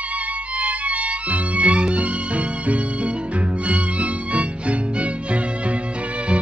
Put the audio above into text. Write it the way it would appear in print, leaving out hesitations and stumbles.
(no speech)